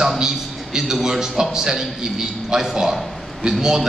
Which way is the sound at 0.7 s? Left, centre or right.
Centre.